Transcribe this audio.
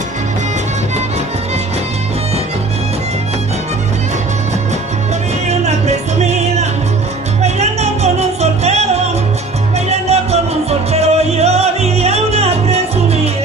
Yo vi una presumida bailando con un soltero, bailando con un soltero. Yo vi a una presumida.